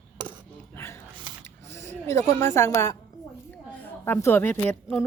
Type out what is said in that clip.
มีแต่คนมาสั่งว่า ตำซั่วเผ็ดๆ